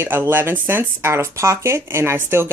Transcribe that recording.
11 cents out of pocket, and I still